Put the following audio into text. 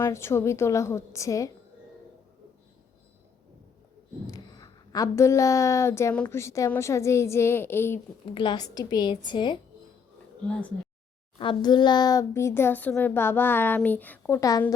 ছবি তোলা হচ্ছে। আব্দুল্লাহ যেমন খুশি তেমন সাজে এই যে এই গ্লাসটি পেয়েছে। আব্দুল্লাহ বৃদ্ধাশ্রমের বাবা আর আমি কোটা।